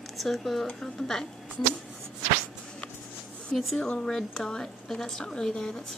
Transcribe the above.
So look on the back. You can see that little red dot, but that's not really there. That's